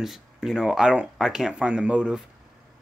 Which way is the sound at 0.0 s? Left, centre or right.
Centre.